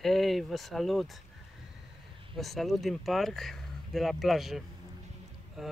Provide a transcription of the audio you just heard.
Hei, vă salut! Vă salut din parc, de la plajă.